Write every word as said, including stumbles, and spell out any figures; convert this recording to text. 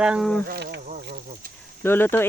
Lulutuin.